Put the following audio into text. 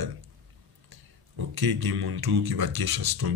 Ok, gen moun tou ki pa t gen chans tonbe.